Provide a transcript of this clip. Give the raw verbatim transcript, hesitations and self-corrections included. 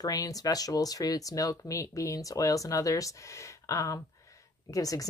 grains, vegetables, fruits, milk, meat, beans, oils, and others. Um, gives examples.